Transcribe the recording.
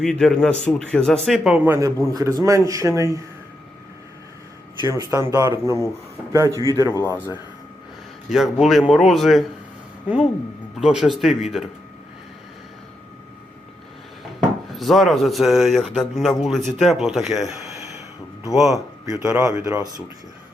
Відер на сутки засипав, у мене бункер зменшений, чим в стандартному, 5 відер влазе. Як були морози, ну, до 6 відер. Зараз оце, як на вулиці тепло, таке 2-1,5 відра в сутки.